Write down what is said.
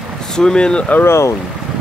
Swimming around.